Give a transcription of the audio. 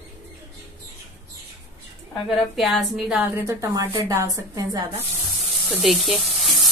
अगर आप प्याज नहीं डाल रहे तो टमाटर डाल सकते हैं ज्यादा। तो देखिए।